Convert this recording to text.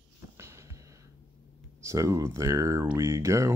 So there we go.